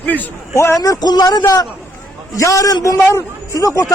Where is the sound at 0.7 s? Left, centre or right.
Left.